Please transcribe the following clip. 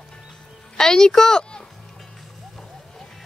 Allez Nico!